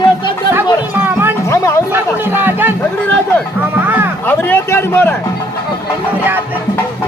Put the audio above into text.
சகுனி மாமன். ஆமா, அவரே. சகுனிராஜன். சகுனிராஜன். ஆமா. அவரையே தேடி போறேன். என்னுடைய.